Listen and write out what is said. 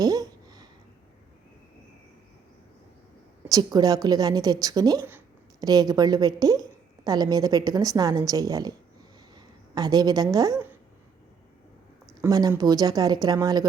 చిక్కుడాకులు కానీ తెచ్చుకుని రేగిపళ్ళు పెట్టి తల మీద పెట్టుకుని స్నానం చేయాలి. అదేవిధంగా మనం పూజా కార్యక్రమాలు.